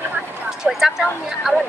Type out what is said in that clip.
ก๋วยจั๊บเจ้าเนี้ยอร่อย